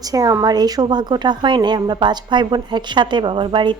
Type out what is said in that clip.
আমার এই সৌভাগ্যটা হয়নি, আমরা 5 ভাই বোন একসাথে বাবার বাড়ি।